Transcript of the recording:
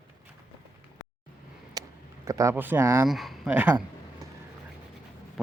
Katapos niyan, ayan.